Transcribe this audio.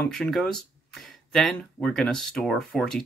Function goes. Then we're going to store 40.